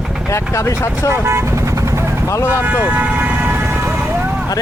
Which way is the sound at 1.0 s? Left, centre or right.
Right.